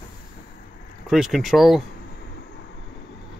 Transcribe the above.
Cruise control.